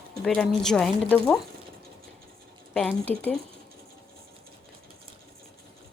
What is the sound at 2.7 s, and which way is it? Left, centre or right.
Speech, centre.